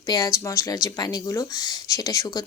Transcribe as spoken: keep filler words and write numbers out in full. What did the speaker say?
পেঁয়াজ মশলার যে পানিগুলো সেটা শুকোতে।